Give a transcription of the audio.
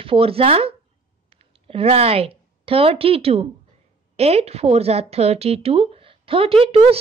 Fours are right, 32. 8 fours are 32. 32.